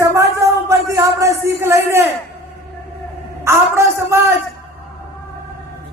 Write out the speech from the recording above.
સમાજો ઉપરથી આપણે શીખ લઈને આપણો સમાજ.